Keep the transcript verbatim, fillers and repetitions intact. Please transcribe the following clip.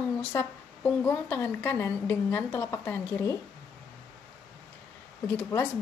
Mengusap punggung tangan kanan dengan telapak tangan kiri. Begitu pula.